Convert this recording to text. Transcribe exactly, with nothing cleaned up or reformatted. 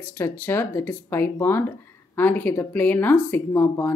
Structure, that is pi bond, and here the planar sigma bond.